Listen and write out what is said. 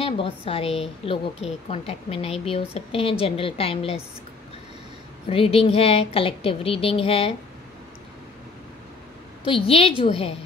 बहुत सारे लोगों के कांटेक्ट में नहीं भी हो सकते हैं। General timeless reading है, कलेक्टिव रीडिंग है। तो ये जो है।